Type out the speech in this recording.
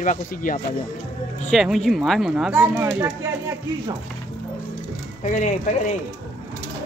Ele vai conseguir, rapaziada. Isso é ruim demais, mano. Ave Maria. Tá aqui a linha aqui, João. Pega a linha aí, pega a linha aí.